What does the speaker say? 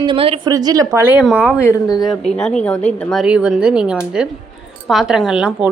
இந்த மாதிரி ஃப்ரிட்ஜில் பழைய மாவு இருந்தது அப்படின்னா நீங்கள் வந்து இந்த மாதிரி வந்து நீங்கள் வந்து பாத்திரங்கள்லாம் போட்டு.